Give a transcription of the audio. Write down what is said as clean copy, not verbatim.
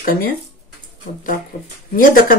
Вот так вот. Не до конца.